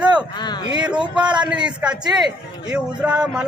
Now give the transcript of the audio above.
ఈ రూపాలన్నీ తీసుకొచ్చి ఈ హుజురాబాద్.